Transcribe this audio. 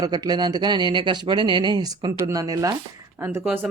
దొరకట్లేదు. అందుకని నేనే కష్టపడి నేనే వేసుకుంటున్నాను ఇలా. అందుకోసం.